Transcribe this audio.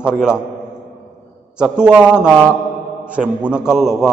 Thar ila, chatuana hremhmun a kal lova.